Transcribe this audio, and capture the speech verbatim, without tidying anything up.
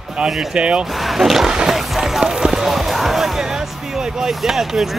On your tail. Like it has to be like light death or it's